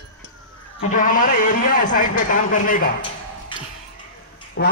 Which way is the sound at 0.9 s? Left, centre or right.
Left.